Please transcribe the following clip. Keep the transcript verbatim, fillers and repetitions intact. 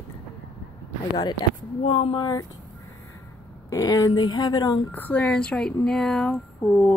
I got it at Walmart, and they have it on clearance right now for